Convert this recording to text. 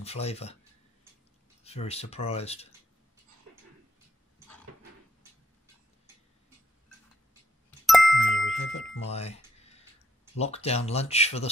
Flavour. Very surprised. There we have it, my lockdown lunch for this